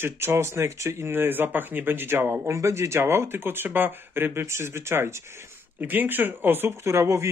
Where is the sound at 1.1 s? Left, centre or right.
Right.